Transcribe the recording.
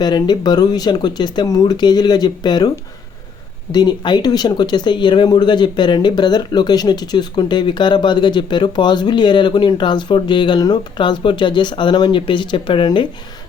చెప్పారండి. బరువు విషయానికి వచ్చేస్తే 3 కేజీలుగా చెప్పారు. దీని హైట్ విషయానికి వచ్చేస్తే 23గా చెప్పారండి. బ్రదర్ లొకేషన్ వచ్చి చూసుకుంటే వికారాబాద్గా చెప్పారు. పాసిబుల్ ఏరియాలకు నేను ట్రాన్స్పోర్ట్ చేయగలను, ట్రాన్స్పోర్ట్ ఛార్జెస్ అదనమని చెప్పేసి చెప్పాడండి.